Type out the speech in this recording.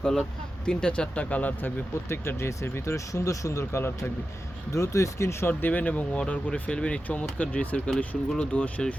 Colour, তিনটা চারটা colour থাকবে প্রত্যেকটা ড্রেসের ভিতরে, সুন্দর সুন্দর কালার থাকবে। দ্রুত স্ক্রিনশট দেবেন এবং অর্ডার করে ফেলবেন এই চমৎকার ড্রেসের কালেকশনগুলো দোয়ার শাড়ি।